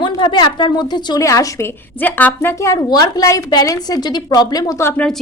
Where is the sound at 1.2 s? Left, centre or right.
Left.